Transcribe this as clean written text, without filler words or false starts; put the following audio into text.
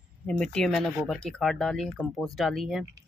ये मिट्टी में मैंने गोबर की खाद डाली है, कंपोस्ट डाली है।